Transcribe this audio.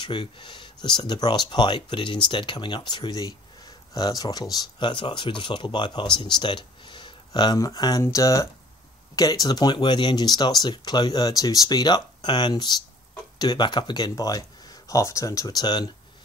through the brass pipe, but it instead coming up through the throttles, through the throttle bypass instead. And get it to the point where the engine starts to speed up, and do it back up again by half a turn to a turn.